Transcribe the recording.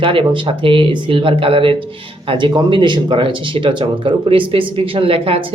এবং সাথে সিলভার কালারের যে কম্বিনেশন করা হয়েছে সেটাও চমৎকার। উপরে স্পেসিফিকেশন লেখা আছে।